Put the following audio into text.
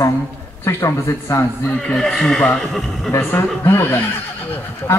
Züchter und Besitzer Silke Zuber, Wesselburen.